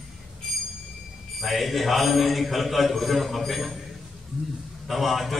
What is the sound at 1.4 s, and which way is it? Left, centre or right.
A man's voice, centre.